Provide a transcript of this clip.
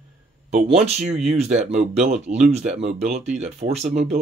But once you use that mobility, lose that mobility, that force of mobility,